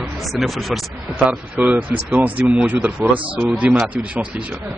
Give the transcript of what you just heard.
نستناو في الفرصة. تعرف في l'Espérance ديما موجودة الفرص وديما نعطيو des chances les jeunes.